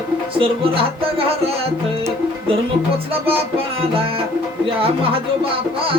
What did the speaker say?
सर्व राहत घरात, धर्म पोचला बापाला या महादेव बापा.